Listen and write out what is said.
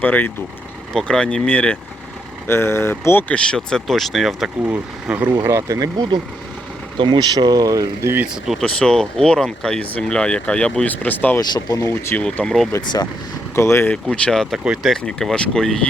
Перейду. По крайній мірі, поки що це точно я в таку гру грати не буду. Тому що, дивіться, тут ось оранка і земля, яка. Я боюсь представити, що по ноутілу там робиться, коли куча такої техніки важкої.